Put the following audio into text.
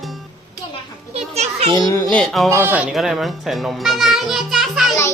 กินนี่เอาใส่นี่ก็ได้มั้งใส่นมชมพู จะใส่